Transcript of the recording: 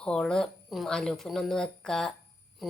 ഓള് അലൂഫിനൊന്ന് വെക്കുക.